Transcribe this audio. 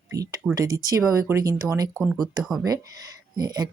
পিঠ উল্টে দিচ্ছি। এভাবে করে কিন্তু অনেকক্ষণ করতে হবে। এক।